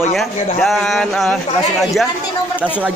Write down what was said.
Dan langsung aja.